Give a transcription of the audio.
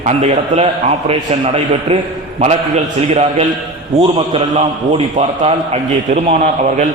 அந்த இடத்துல ஆபரேஷன் நடைபெற்று மலக்குகள் செல்கிறார்கள். ஊர் மக்கள் எல்லாம் ஓடி பார்த்தால் அங்கே பெருமானார் அவர்கள்.